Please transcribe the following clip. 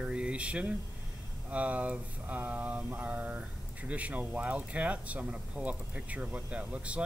Variation of our traditional Wildcat. So I'm going to pull up a picture of what that looks like.